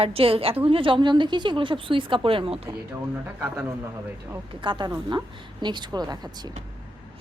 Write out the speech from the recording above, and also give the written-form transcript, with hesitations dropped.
আর যে এতক্ষণ যে জমজম দেখিয়েছি এগুলো সব সুইস কাপড়ের মধ্যে। এটা ওড়নাটা কাতান ওড়না হবে এটা। ওকে, কাতান ওড়না। নেক্সট করে দেখাচ্ছি।